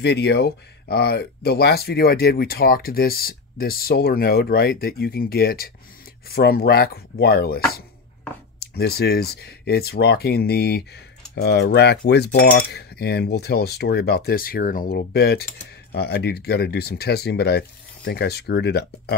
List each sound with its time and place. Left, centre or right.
0.0 s speech: left
8.5 s cutlery: left